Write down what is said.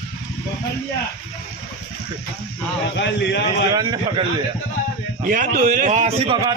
पकड़ लिया। पकड़ लिया। रिजवान ने पकड़ लिया। यार। वहाँ से पकड़।